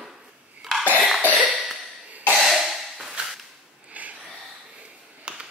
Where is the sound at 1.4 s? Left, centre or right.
Right.